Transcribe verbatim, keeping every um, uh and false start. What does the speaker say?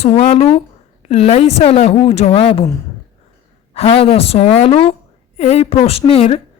সোয়ালু লাইসা লাহু জওয়াবুন। হাদা সোয়ালু, এই প্রশ্নের।